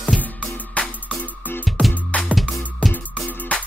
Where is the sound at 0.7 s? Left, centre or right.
Left.